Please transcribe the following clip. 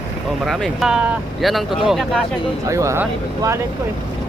Oh, marami. Yan ang totoo. Hindi na kasya doon sa Aywa, ha? wallet ko eh.